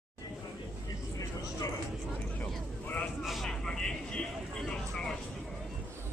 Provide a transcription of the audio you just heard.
Oraz naszej pamięci i tożsamości.